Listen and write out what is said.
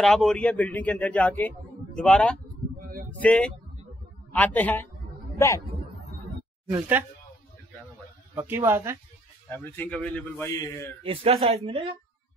खराब हो रही है बिल्डिंग के अंदर जाके दोबारा से आते हैं बैक। मिलता है, पक्की बात है। एवरीथिंग अवेलेबल भाई है। इसका साइज मिलेगा?